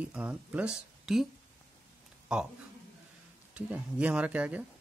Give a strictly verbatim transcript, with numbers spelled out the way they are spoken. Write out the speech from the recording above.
On plus T off, ठीक है। ये हमारा क्या आ गया?